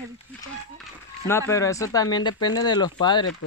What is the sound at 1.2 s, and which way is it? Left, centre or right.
Speech, centre.